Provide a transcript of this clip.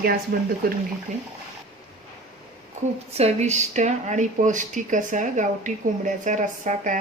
Gas बंद करून घेते. खूप चविष्ट आणि पौष्टिक असा गावठी कोंबड्याचा रस्सा तयार.